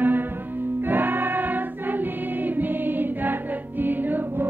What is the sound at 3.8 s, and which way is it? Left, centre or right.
Music, right.